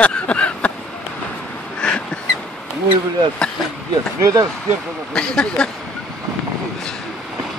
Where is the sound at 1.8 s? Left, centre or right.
Centre.